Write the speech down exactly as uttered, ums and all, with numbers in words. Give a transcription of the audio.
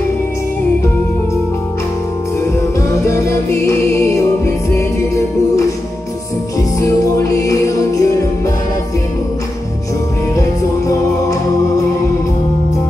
De la main d'un ami au baiser d'une bouche, tous ceux qui sauront lire que le mal a fait mouche, j'oublierai ton nom.